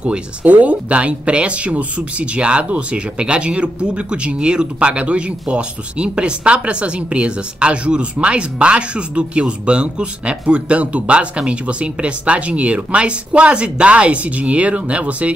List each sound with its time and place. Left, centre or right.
0.0 s speech: right